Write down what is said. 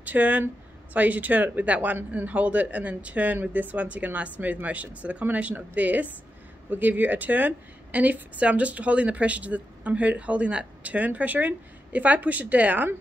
Turn. So I usually turn it with that one and hold it and then turn with this one so you get a nice smooth motion. So the combination of this will give you a turn. And if, so I'm just holding the pressure to the, I'm holding that turn pressure in. If I push it down,